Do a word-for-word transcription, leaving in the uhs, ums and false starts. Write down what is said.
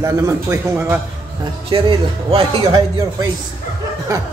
Wala naman po yung mga... Cheryl, why you hide your face?